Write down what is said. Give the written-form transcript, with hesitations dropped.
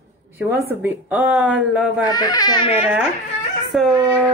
She wants to be all over the camera. So.